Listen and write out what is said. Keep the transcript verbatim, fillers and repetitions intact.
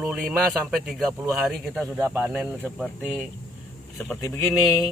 Lima sampai tiga puluh hari kita sudah panen seperti seperti begini.